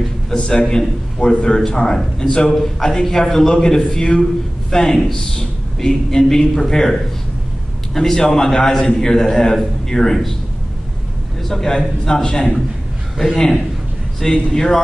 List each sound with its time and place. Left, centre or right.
0.4 s a man's voice: left
2.2 s a man's voice: left
2.5 s a man's voice: centre
11.4 s a man's voice: centre
14.5 s a man's voice: centre